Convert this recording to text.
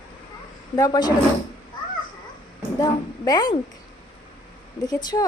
দাও পয়সাটা দাও, দাও। ব্যাংক দেখেছো?